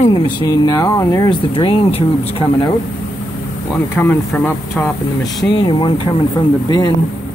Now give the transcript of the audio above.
The machine now, and there's the drain tubes coming out. One coming from up top in the machine and one coming from the bin.